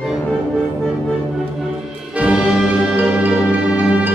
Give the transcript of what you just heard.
(no speech)